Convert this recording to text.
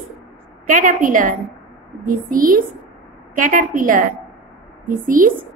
Caterpillar. This is caterpillar. This is